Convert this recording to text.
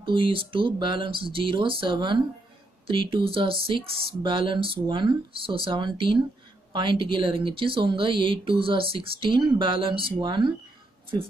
2 is 2, balance 0, 7, 3 2 are 6, balance 1. So 17 point கீழே இறங்கிச்சு. So உங்கள் 8 2 are 16, balance 1.